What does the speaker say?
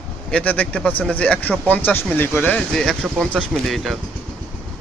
এটা দেখতে পাচ্ছেন যে 150 মিলি করে, যে 150 মিলি এটা।